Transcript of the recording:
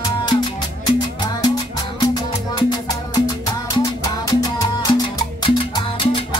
Vamos, vamos, vamos, vamos a saludar. Vamos, vamos, vamos. Vamos.